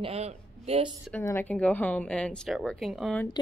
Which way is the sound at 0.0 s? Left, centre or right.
Right.